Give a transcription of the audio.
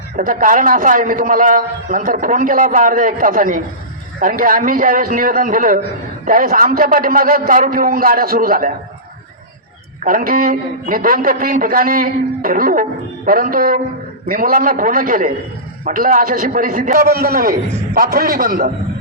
त्याचं कारण असं आहे, मी तुम्हाला नंतर फोन केला होता अर्ध्या एक तासाने, कारण की आम्ही ज्यावेळेस निवेदन दिलं त्यावेळेस आमच्या पाठीमागं दारू पिऊन गाड्या सुरू झाल्या. कारण की मी 2 ते 3 ठिकाणी फिरलो, परंतु मी मुलांना फोन केले, म्हटलं अशी अशी परिस्थिती. बंद नव्हे, पाथर्डी बंद.